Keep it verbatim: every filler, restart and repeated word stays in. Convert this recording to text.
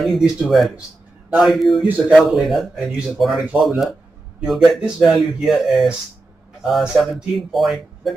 Need these two values. Now if you use a calculator and use a quadratic formula, you'll get this value here as uh, seventeen point, let